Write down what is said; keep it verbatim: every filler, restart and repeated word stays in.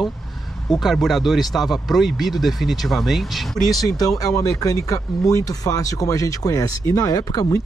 O carburador estava proibido definitivamente. Por isso, então, é uma mecânica muito fácil como a gente conhece. E na época, muito